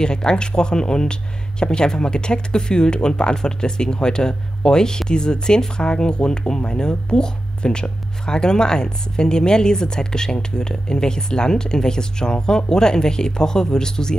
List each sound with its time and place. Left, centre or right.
0.0 s speech: centre